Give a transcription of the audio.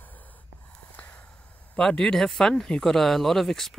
But dude, have fun. You've got a lot of